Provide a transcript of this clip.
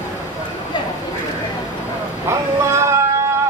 الله.